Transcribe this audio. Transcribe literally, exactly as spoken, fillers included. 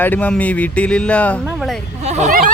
Daddy mummy വീട്ടിലില്ല. അവളായിരിക്കും.